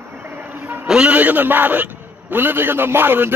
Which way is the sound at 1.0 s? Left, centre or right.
Right.